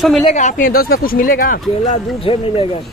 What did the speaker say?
तो मिलेगा आपके यहाँ 10 में कुछ मिलेगा? केला दूध है मिलेगा।